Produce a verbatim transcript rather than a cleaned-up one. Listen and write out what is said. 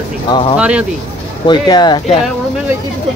हाँ हाँ। सारियां दी। कोई क्या है क्या? हून महंगाई।